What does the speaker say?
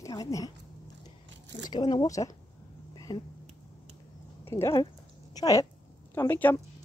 Go in there. Want to go in the water? Ben. Can go. Try it. Go on, big jump.